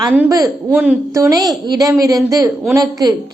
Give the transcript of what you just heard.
அன்பு உன் துணை இடமிருந்து உனக்கு.